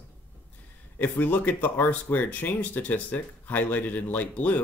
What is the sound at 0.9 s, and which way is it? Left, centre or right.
Speech, left.